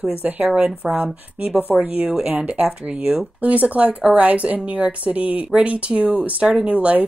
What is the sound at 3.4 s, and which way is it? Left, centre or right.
A woman's voice, right.